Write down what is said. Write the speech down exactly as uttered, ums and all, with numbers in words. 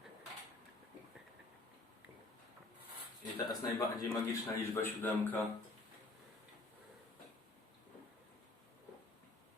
I teraz najbardziej magiczna liczba siódemka.